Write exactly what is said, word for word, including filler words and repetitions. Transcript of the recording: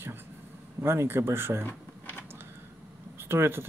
Маленькая, большая. Стоит это.